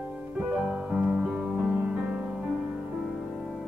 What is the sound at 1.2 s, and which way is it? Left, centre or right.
Music, centre.